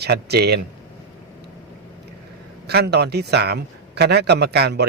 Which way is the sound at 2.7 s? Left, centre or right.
Right.